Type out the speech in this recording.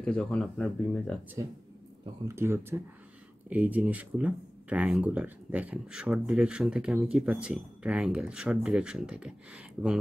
যখন আপনার বিমে যাচ্ছে তখন কি হচ্ছে, এই জিনিসগুলো ট্রায়াঙ্গুলার। দেখেন শর্ট ডিরেকশন থেকে আমি কি পাচ্ছি, triangle short direction থেকে, এবং